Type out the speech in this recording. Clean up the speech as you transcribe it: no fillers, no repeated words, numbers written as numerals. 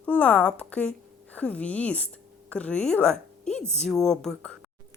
Лапки, хвіст, крила і дзьобик.